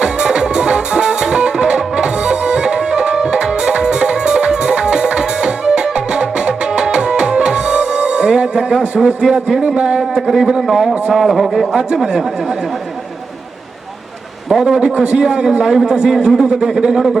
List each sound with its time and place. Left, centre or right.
0.0 s music: centre
9.2 s a man's voice: centre
10.2 s a man's voice: centre
14.5 s a man's voice: centre
14.8 s a man's voice: right